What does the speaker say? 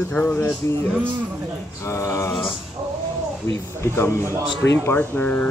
Her already. We've become screen partners.